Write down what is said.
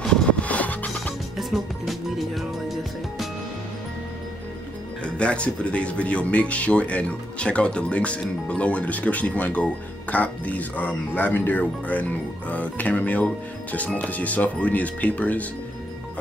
I smoke weed in general, like just like. That's it for today's video. Make sure and check out the links in below in the description if you want to go cop these lavender and chamomile to smoke this yourself. All you need is papers.